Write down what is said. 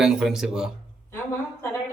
Friends இப்போ. ஆமா.